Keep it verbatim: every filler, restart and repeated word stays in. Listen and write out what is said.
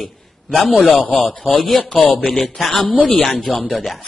و ملاقات‌های قابل تأملی انجام داده است.